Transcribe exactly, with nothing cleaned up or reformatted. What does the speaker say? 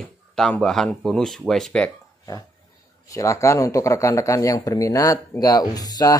tambahan bonus waist bag ya. Silahkan untuk rekan-rekan yang berminat, nggak usah.